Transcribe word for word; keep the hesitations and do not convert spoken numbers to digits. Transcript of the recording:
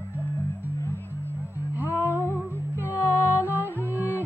How can I heal?